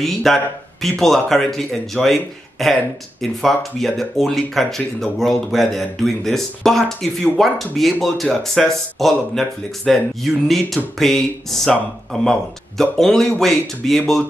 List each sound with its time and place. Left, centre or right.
0.0 s speech: centre